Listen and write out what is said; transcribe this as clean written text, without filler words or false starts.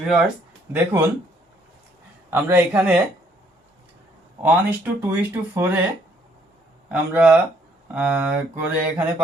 Viewers দেখুন, আমরা এখানে 1:2:4-এ আমরা করে এখানে।